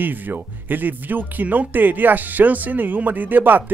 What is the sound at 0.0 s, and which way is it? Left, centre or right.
Speech, right.